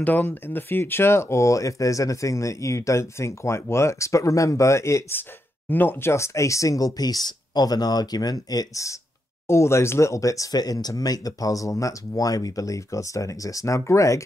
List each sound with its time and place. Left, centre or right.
0.0 s speech: left
5.7 s speech: left
9.5 s speech: left